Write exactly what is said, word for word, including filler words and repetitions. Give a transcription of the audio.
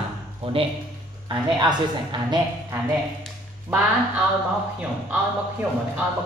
អូនេះអានេះអត់ស្អីអានេះអានេះបានឲ្យមកខ្ញុំឲ្យមកខ្ញុំឲ្យមក។